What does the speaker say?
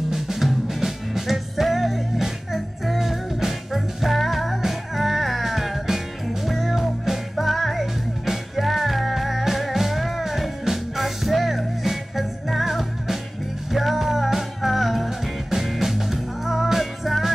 They say a different path will provide gas. Our shift has now begun. Our time.